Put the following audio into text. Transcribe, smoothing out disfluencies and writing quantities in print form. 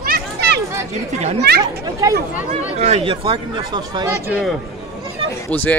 You need to get in. Hey, you're flagging your stuff's fine too. Was